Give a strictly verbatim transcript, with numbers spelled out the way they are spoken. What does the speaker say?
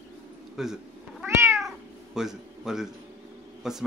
Who is it? Who is it? What is it? What's the